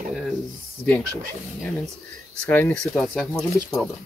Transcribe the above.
zwiększył się, no nie? Więc w skrajnych sytuacjach może być problem.